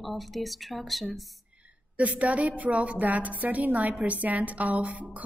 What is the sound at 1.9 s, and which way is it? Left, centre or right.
A woman's voice, right.